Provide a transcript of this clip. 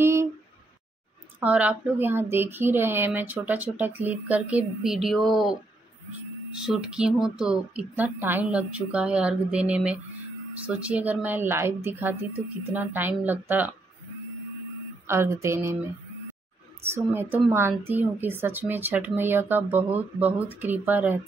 और आप लोग यहाँ देख ही रहे हैं, मैं छोटा छोटा क्लिप करके वीडियो शूट की हूँ तो इतना टाइम लग चुका है अर्घ देने में। सोचिए अगर मैं लाइव दिखाती तो कितना टाइम लगता अर्घ देने में। सो मैं तो मानती हूँ कि सच में छठ मैया का बहुत बहुत कृपा रहता।